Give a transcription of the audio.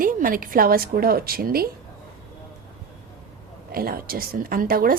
మనకి ఫ్లవర్స్ కూడా వచ్చింది. ఎలా వచ్చేస్తుంది అంతా కూడా.